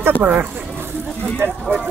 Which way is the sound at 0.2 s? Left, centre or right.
Right.